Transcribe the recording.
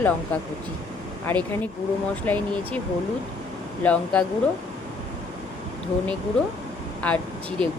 লঙ্কা কুচি। আর এখানে গুঁড়ো মশলায় নিয়েছি হলুদ, লঙ্কা গুঁড়ো, ধনে গুঁড়ো আর জিরে।